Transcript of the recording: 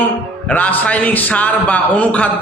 রাসায়নিক সার বা অনুখাদ্য।